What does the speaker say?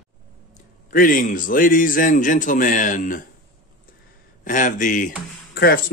Greetings, ladies and gentlemen. I have the Craftsman.